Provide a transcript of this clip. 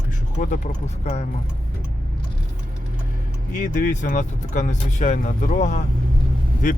Пішохода пропускаємо. І дивіться, у нас тут така незвичайна дорога. Дві